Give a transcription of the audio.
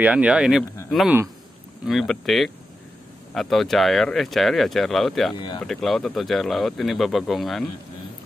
Ya, ini 6. Ini betik atau jair, jair ya, jair laut ya. Iya. Betik laut atau jair laut, ini babagongan.